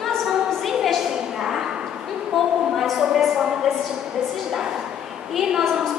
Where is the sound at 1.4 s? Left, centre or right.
Centre.